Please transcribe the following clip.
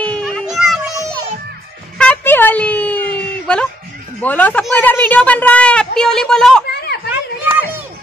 Happy Holi बोलो, बोलो सबको, इधर वीडियो बन रहा है, हैप्पी होली बोलो।